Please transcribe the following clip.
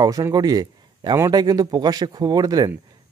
অবসান ঘটিয়ে এমনটাই কিন্তু প্রকাশ্যে খবর দিলেন।